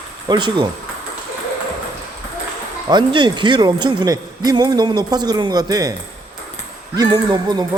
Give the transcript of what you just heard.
얼씨구. 완전히 기회를 엄청 주네. 네 몸이 너무 높아서 그러는 것 같아. 네 몸이 너무 높아.